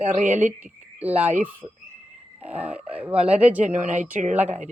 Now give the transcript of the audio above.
Reality life വളരെ ജെന്യൂനായിട്ടുള്ള കാര്യം.